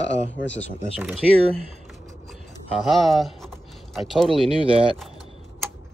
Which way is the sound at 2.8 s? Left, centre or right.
Centre.